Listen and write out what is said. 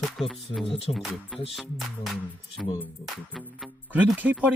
값은 4,980만 원, 90만 원인가 그랬던 것 같아요. 그래도 K8이.